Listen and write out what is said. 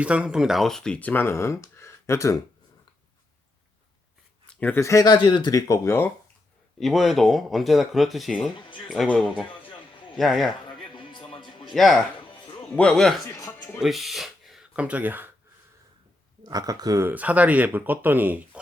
비슷한 상품이 나올 수도 있지만은 여튼 이렇게 세 가지를 드릴 거고요. 이번에도 언제나 그렇듯이, 아이고 아이고 아이고, 야, 야, 야, 뭐야 뭐야, 으이씨, 깜짝이야. 아까 그 사다리 앱을 껐더니.